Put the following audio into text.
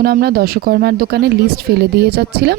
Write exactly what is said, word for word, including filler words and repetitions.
আমরা দশকর্মার দোকানে লিস্ট ফেলে দিয়ে যাচ্ছিলাম।